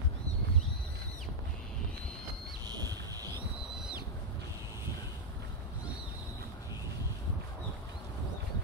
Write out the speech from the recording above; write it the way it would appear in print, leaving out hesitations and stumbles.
(no speech)